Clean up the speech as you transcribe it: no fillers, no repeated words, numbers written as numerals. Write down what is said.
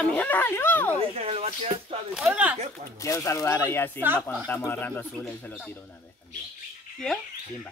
A mí me salió. Oiga. Quiero saludar ahí a Simba cuando estamos agarrando azul, él se lo tiró una vez también. ¿Quién? Simba.